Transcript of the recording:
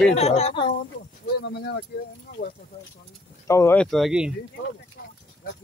Filtro. Todo esto de aquí. Sí, todo.